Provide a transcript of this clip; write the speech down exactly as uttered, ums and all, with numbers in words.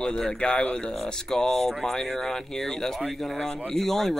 With a guy with a skull miner on here, that's what you're gonna run? You only